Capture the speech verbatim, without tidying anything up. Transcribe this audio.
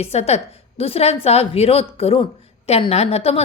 सतत दुसऱ्यांचा विरोध करून त्यांना नतमस्तक.